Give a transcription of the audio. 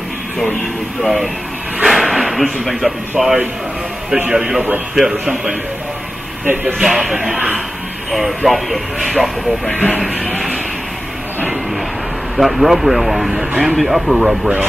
So you would loosen things up inside, in case you got to get over a pit or something. Take this off and you can drop the whole thing down. That rub rail on there and the upper rub rail.